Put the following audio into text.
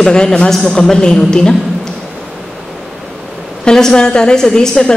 बगैर नमाज मुकम्मल नहीं होती ना। अल्लाह सुब्हानहू व तआला इस हदीस में।